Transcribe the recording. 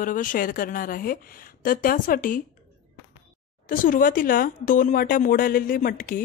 बरोबर शेअर करणार आहे. तर त्यासाठी सुरुवातीला 2 वाट्या मोड आलेली मटकी.